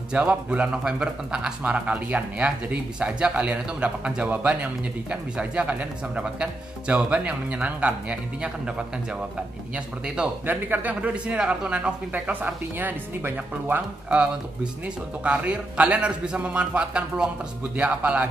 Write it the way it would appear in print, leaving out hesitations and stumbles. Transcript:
Jawab bulan November tentang asmara kalian ya. Jadi bisa aja kalian itu mendapatkan jawaban yang menyedihkan, bisa aja kalian bisa mendapatkan jawaban yang menyenangkan ya. Intinya akan mendapatkan jawaban. Intinya seperti itu. Dan di kartu yang kedua di sini ada kartu Nine of Pentacles, artinya di sini banyak peluang untuk bisnis, untuk karir. Kalian harus bisa memanfaatkan peluang tersebut ya, apalagi